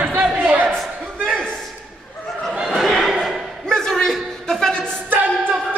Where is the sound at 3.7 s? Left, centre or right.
Centre.